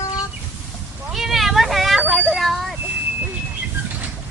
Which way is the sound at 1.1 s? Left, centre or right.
Centre.